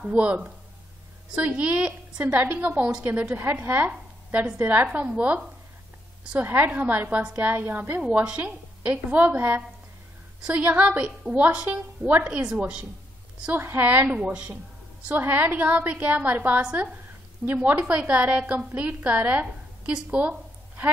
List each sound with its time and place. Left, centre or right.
0.1 s a woman's voice: centre
6.4 s a woman's voice: right
13.6 s a woman's voice: right